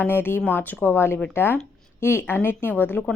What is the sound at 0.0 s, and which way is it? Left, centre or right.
A woman's voice, left.